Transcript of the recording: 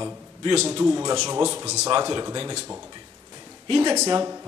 Bio sam tu u računovodstvu pa sam svratio, rekao da Indeks pokupi. Indeks, jel?